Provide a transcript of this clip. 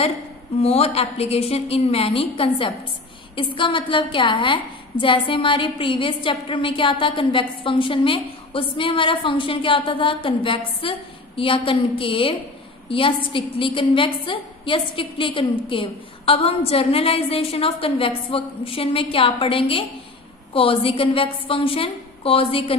More application in many concepts. इसका मतलब क्या है, जैसे हमारे प्रीवियस चैप्टर में क्या था कन्वेक्स फंक्शन में, उसमें हमारा फंक्शन क्या होता था, कन्वेक्स या कनकेव या स्ट्रिक्टली कन्वेक्स या स्ट्रिक्टली कनकेव। अब हम generalisation of convex function में क्या पढ़ेंगे, quasi convex function, quasi.